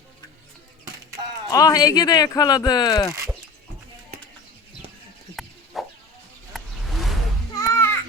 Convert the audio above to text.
Ah, Ege de yakaladı.